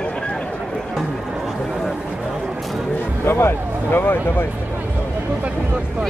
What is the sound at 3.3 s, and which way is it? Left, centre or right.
Speech, left.